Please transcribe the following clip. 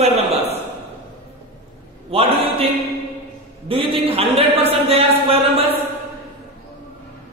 Numbers. What do you think? Do you think 100% they are square numbers?